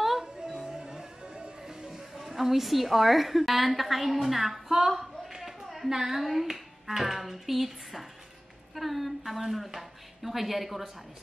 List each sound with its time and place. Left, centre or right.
0.5 s music: right
2.1 s a woman's voice: centre
4.7 s a sound: centre
5.9 s a woman's voice: centre